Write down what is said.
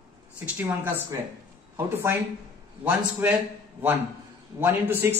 61 का square. How to find? 1 square 1, 1 into 6.